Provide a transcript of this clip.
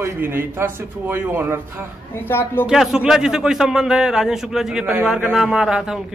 कोई भी नहीं था, सिर्फ वही ओनर था। क्या शुक्ला जी से कोई संबंध है? राजेंद्र शुक्ला जी के परिवार का नाम आ रहा था उनके।